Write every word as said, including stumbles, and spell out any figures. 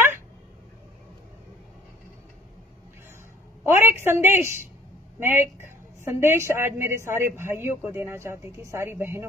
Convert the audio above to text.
और एक संदेश, मैं एक संदेश आज मेरे सारे भाइयों को देना चाहती थी, सारी बहनों।